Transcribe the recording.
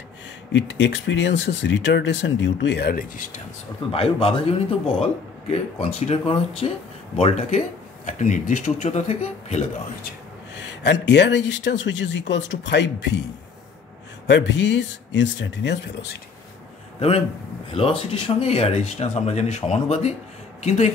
It experiences retardation due to air resistance. অর্থাৎ বায়ুর বাধাজনিত বলকে কনসিডার করা হচ্ছে, বলটাকে একটা নির্দিষ্ট উচ্চতা থেকে ফেলে দেওয়া হয়েছে, and air resistance which is equals to 5 V, where V is instantaneous velocity. তার মানে ভেলোসিটির সঙ্গে এয়ার রেজিস্ট্যান্স আমরা জানি সমানুপাতিক, কিন্তু।